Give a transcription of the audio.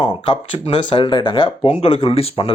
கப்சிப்னு silent ஆயிட்டாங்க. பொங்கலுக்கு release பண்ணல.